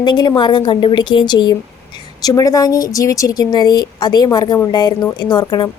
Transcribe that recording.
എന്തെങ്കിലും മാർഗം കണ്ടുപിടിക്കുകയും ചെയ്യും. ചുമടുതാങ്ങി ജീവിച്ചിരിക്കുന്നതേ അതേ മാർഗമുണ്ടായിരുന്നു എന്നോർക്കണം.